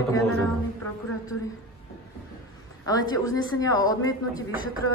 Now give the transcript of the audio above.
Generálnej prokuratúry. Ale tie uznesenia o odmietnutí vyšetrovania.